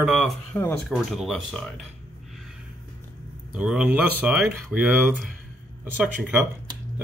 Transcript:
Start off, let's go over to the left side. Over on the left side, we have a suction cup.